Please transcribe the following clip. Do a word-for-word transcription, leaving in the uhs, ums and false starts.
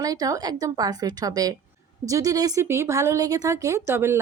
মালাইটাও একদম পারফেক্ট হবে। যদি রেসিপি ভালো লেগে থাকে তবে।